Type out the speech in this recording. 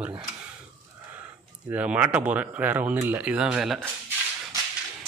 பாருங்க, இதை மாட்ட போகிறேன், வேறு ஒன்றும் இல்லை, இதுதான் வேலை.